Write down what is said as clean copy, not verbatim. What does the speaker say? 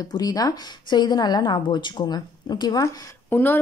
புரியுதா? ஸோ இது நல்லா ஞாபகம் வச்சுக்கோங்க. ஓகேவா? இன்னொரு